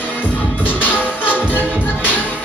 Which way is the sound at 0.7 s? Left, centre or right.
Left.